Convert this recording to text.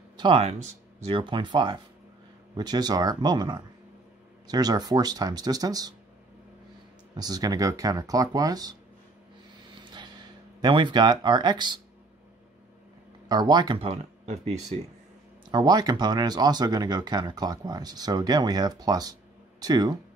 times 0.5, which is our moment arm. So here's our force times distance. This is going to go counterclockwise. Then we've got our y component of BC. Our y component is also going to go counterclockwise. So again, we have plus 2.